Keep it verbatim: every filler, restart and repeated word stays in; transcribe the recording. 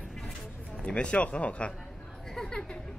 你们笑很好看。